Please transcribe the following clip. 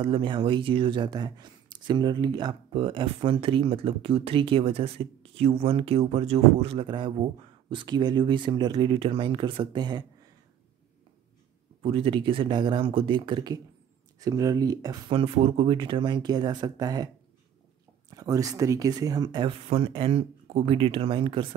मतलब यहाँ वही चीज़ हो जाता है। सिमिलरली आप F13 मतलब Q3 के वजह से Q1 के ऊपर जो फोर्स लग रहा है वो उसकी वैल्यू भी सिमिलरली डिटरमाइन कर सकते हैं पूरी तरीके से डायग्राम को देख करके। सिमिलरली F14 को भी डिटरमाइन किया जा सकता है और इस तरीके से हम F1n को भी डिटरमाइन कर सकते।